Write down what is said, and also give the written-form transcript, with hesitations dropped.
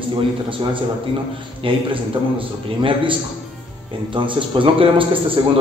Festival Internacional Cervantino y ahí presentamos nuestro primer disco. Entonces, pues no queremos que este segundo